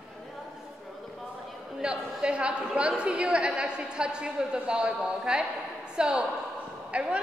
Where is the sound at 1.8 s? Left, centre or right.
Centre.